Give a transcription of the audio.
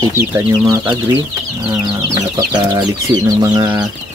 Kikita nyo mga ka-agri, napakaliksi ng mga